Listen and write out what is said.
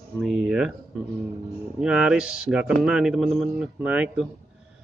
Nih ya, nyaris nggak kena nih teman-teman, naik tuh.